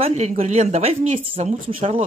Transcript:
Лене говорю: Лен, давай вместе замутим шарлот.